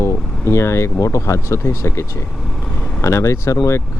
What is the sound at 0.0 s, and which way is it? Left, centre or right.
Speech, left.